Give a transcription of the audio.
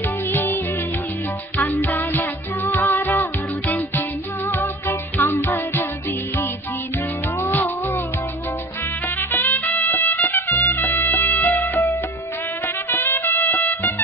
అందాల తార రుదించె నాకై అంబర వీధిలో.